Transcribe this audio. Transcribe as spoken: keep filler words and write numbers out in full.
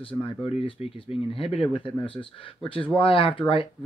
And my ability to speak is being inhibited with hypnosis, which is why I have to write.